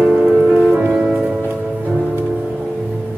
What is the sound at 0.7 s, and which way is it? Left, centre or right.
Music, right.